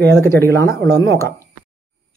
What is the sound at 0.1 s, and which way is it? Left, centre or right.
Speech, centre.